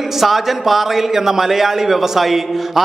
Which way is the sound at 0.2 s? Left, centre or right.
Centre.